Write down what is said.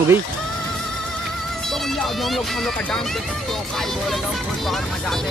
हो गई। तो भैया अभी हम लोग का डांस देख सकते हो, भाई बोले एकदम फुल पावर मजा आते।